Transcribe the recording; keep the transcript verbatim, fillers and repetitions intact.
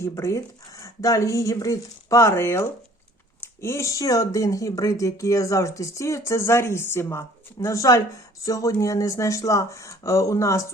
Гібрид. Далі гібрид Парел. І ще один гібрид, який я завжди сію, це Зарісіма. На жаль, сьогодні я не знайшла у нас.